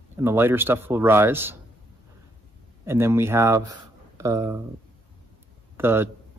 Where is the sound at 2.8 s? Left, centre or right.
Centre.